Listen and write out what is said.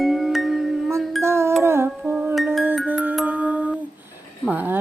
மந்தார பொழுது.